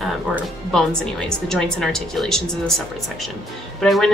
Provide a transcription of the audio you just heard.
Or bones anyways. The joints and articulations is a separate section. But I went